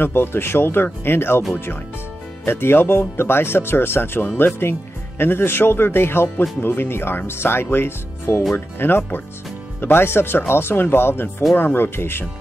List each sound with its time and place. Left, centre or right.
0.0 s speech: left
2.4 s speech: left